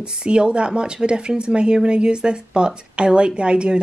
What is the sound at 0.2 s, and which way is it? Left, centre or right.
Speech, right.